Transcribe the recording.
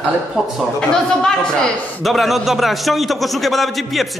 Ale po co? No zobaczysz. Dobra, no dobra, ściągnij tą koszulkę, bo ona będzie pieprzyć.